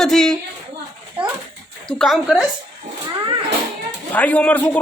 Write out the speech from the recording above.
નથી. તું કામ કરેસ? ભાઈ, અમારો છોકરો.